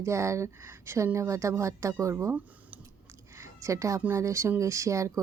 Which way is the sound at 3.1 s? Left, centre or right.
Right.